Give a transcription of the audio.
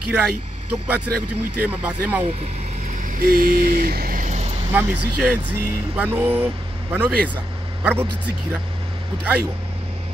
Kirai tokubatsirai kuti muite mabasa emaoko. Mamusicians vanoveza vari kutitsigira kuti aiwa.